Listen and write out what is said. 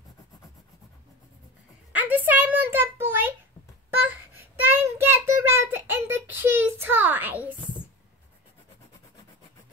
And the same on the boy, but don't get the red in the cute eyes.